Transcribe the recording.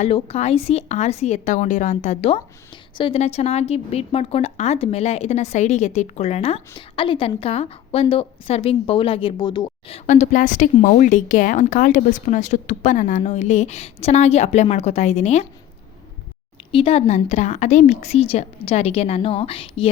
ಹಾಲು ಕಾಯಿಸಿ ಆರಿಸಿ ಎತ್ತಗೊಂಡಿರೋ ಅಂಥದ್ದು. ಸೊ ಇದನ್ನು ಚೆನ್ನಾಗಿ ಬೀಟ್ ಮಾಡ್ಕೊಂಡು ಆದಮೇಲೆ ಇದನ್ನು ಸೈಡಿಗೆ ಎತ್ತಿಟ್ಕೊಳ್ಳೋಣ. ಅಲ್ಲಿ ತನಕ ಒಂದು ಸರ್ವಿಂಗ್ ಬೌಲ್ ಆಗಿರ್ಬೋದು, ಒಂದು ಪ್ಲಾಸ್ಟಿಕ್ ಮೌಲ್ಡಿಗೆ ಒಂದು 1/4 ಟೇಬಲ್ ಸ್ಪೂನಷ್ಟು ತುಪ್ಪನ ನಾನು ಇಲ್ಲಿ ಚೆನ್ನಾಗಿ ಅಪ್ಲೈ ಮಾಡ್ಕೋತಾ ಇದ್ದೀನಿ. ಇದಾದ ನಂತರ ಅದೇ ಮಿಕ್ಸಿ ಜಾರಿಗೆ ನಾನು.